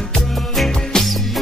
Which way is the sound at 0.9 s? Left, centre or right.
Centre.